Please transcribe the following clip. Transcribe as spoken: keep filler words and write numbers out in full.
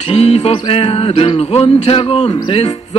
Tief auf Erden rundherum ist.